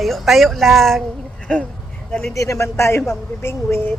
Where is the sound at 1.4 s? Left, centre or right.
Left.